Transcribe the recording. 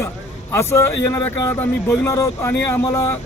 असं येणाऱ्या काळात आम्ही बघणार आहोत आणि आम्हाला.